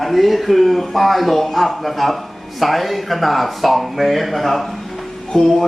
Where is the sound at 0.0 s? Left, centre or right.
Centre.